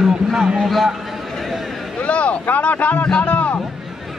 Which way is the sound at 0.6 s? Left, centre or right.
Centre.